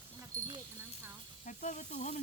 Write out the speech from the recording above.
มันไปเยียกอันนั้นเขา ไปเปิดประตูให้มัน